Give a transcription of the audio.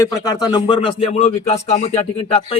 प्रकारचा नंबर नसल्यामुळे विकास कामं त्या ठिकाणी टाकता.